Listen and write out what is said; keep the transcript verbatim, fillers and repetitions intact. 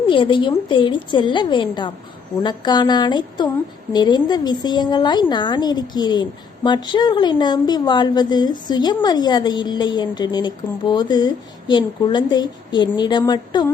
எதையும் தேடிச் செல்ல வேண்டாம். உனக்கான அனைத்தும் நிறைந்த விஷயங்களாய் நான் இருக்கிறேன். மற்றவர்களை நம்பி வாழ்வது சுயமரியாதை இல்லை என்று நினைக்கும் போது என் குழந்தை என்னிடம் மட்டும்.